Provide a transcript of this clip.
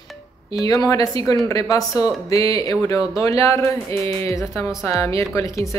Y vamos ahora sí con un repaso de euro dólar. Ya estamos a miércoles 15.